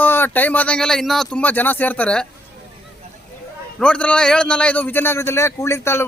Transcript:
Time ಆದಂಗೆಲ್ಲ ಇನ್ನೂ ತುಂಬ ಜನ ಸೇರ್ತಾರೆ. ನೋಡಿದ್ರಲ್ಲ, ಹೇಳ್ದ್ನಲ್ಲ, ಇದು ವಿಜಯನಗರ ಜಿಲ್ಲೆ ಕೂಡ್ಲಿಗಿ ತಾಲೂಕು.